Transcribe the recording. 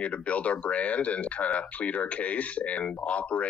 To build our brand and kind of plead our case and operate.